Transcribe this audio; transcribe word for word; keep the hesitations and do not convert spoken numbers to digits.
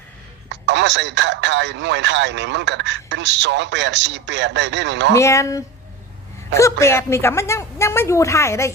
เอามาใส่ท้ายหน่วยท้ายนี่มันก็เป็นสองแปดสี่แปดได้เด้นี่เนาะ แม่นคือแปดนี่ก็มันยังยังมาอยู่ท้ายได้